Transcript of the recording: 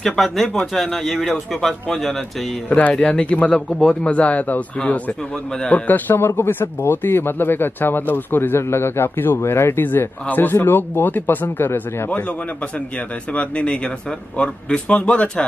के पास नहीं पहुंचा है ना, ये वीडियो उसके पास पहुंच जाना चाहिए। राइट, यानी कि मतलब आपको बहुत ही मजा आया था उस वीडियो से, उसमें बहुत मजा और आया। कस्टमर को भी सर बहुत ही मतलब एक अच्छा मतलब उसको रिजल्ट लगा कि आपकी जो वेराइटीज है सीरियसली लोग बहुत ही पसंद कर रहे हैं सर यहाँ पे। बहुत लोगों ने पसंद किया था, ऐसे बात नहीं किया था सर, और रिस्पॉन्स बहुत अच्छा।